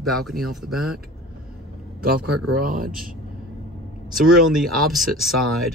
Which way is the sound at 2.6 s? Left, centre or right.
Right.